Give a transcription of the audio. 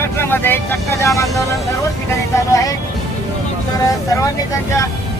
महाराष्ट्रामध्ये चक्काजाम आंदोलन सर्वच ठिकाणी चालू आहे. तर सर्वांनी त्यांच्या